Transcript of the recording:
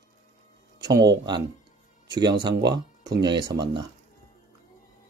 청옥안, 주경산과 북령에서 만나.